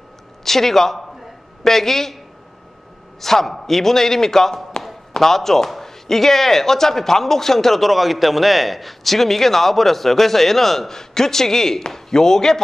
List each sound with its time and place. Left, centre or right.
0.4 s a man's voice: centre
3.2 s a man's voice: centre